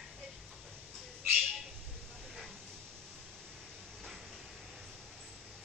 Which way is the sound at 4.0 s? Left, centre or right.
Centre.